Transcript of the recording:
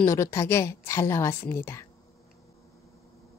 노릇하게 잘 나왔습니다.